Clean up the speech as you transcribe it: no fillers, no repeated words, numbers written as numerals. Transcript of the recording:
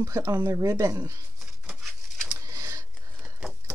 Put on the ribbon.